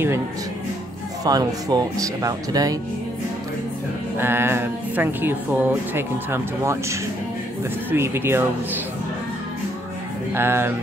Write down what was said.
Final thoughts about today. Thank you for taking time to watch the three videos.